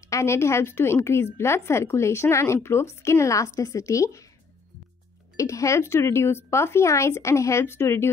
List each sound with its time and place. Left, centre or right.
0.0 s a woman's voice: left
5.3 s a woman's voice: left